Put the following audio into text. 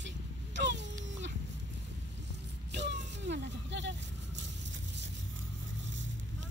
टुङ टुङ।